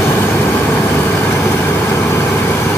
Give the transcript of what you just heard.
(no speech)